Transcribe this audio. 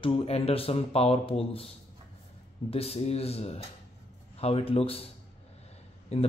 Two Anderson Powerpoles. This is how it looks in the